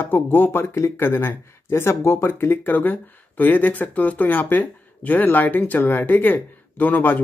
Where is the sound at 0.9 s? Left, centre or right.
Left.